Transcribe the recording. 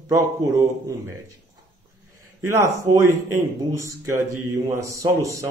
Procurou um médico. E lá foi em busca de uma solução.